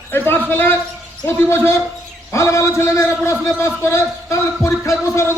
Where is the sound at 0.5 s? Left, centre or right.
Left.